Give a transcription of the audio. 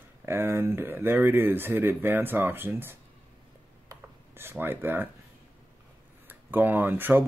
And there it is. Hit advanced options. Just like that. Go on trouble.